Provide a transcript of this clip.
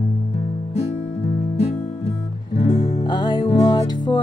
I walked for